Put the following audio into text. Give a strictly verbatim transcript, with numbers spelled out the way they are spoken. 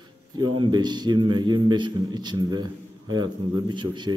on beş, yirmi, yirmi beş gün içinde hayatınızda birçok şey